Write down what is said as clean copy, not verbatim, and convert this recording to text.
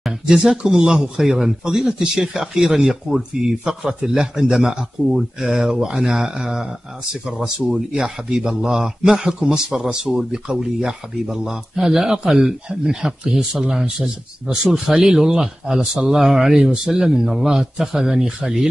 جزاكم الله خيرا. فضيلة الشيخ أخيرا يقول في فقرة له: عندما أقول وأنا أصف الرسول يا حبيب الله، ما حكم وصف الرسول بقولي يا حبيب الله؟ هذا أقل من حقه صلى الله عليه وسلم. الرسول خليل الله، قال صلى الله عليه وسلم: إن الله اتخذني خليلا.